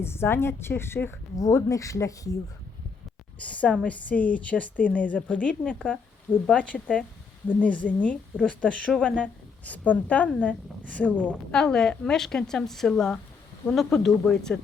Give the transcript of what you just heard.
Зайнятіших водних шляхів. Саме з цієї частини заповідника ви бачите в низині розташоване спонтанне село. Але мешканцям села воно подобається.